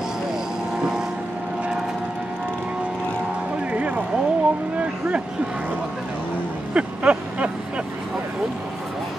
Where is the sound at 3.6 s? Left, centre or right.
Right.